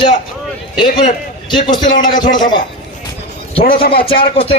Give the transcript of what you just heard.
एक मिनिट, ती कुस्ती लावू नका, थोडं थांबा, थोडं थांबा. चार कुस्त्या.